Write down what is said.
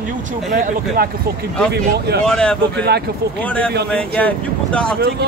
YouTube later looking like a fucking divvy, won't you? Whatever, looking like a fucking divvy on YouTube. Yeah, if you put that, I'll take you.